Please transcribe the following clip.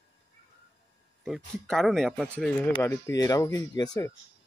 তো কি কারণে আপনার ছেলে এইভাবে বাড়ির থেকে এরাও কি গেছে?